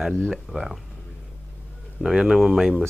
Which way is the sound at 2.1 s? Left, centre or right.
Centre.